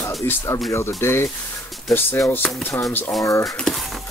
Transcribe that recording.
at least every other day. The sales sometimes are